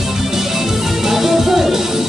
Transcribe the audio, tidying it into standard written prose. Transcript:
Attention.